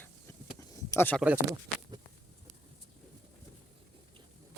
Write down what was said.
আর shirt করা যাচ্ছে না।